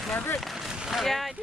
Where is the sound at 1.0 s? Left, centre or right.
Centre.